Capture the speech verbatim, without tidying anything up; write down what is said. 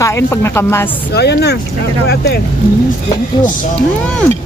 Kain pag nakamas. So, ayan na. Ako ate. Mm, thank you. Mm.